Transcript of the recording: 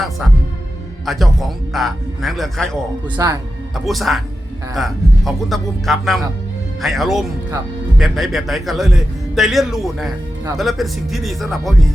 างสรรค์เจ้าของหนังเรื่องคายอ้อ ผู้สร้าง ผู้สร้าง ขอบคุณท่านผู้กำกับนำ ครับ ให้อารมณ์ ครับ แบบไหนแบบไหนกันเลยได้เรียนรู้นะ ครับ ก็เลยเป็นสิ่งที่ดีสำหรับพ่อวี